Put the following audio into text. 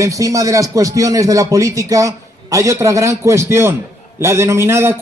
Encima de las cuestiones de la política hay otra gran cuestión, la denominada.